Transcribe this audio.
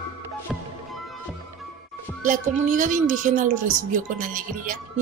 La comunidad indígena lo recibió con alegría.